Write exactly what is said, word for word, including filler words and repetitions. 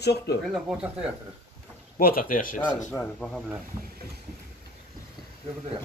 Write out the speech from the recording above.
Çoxdur. Elə bu otaqda yatırıq. Bu otaqda yaşayırsınız. Bəli, bəli, baxa bilərəm. Burada yatırıq.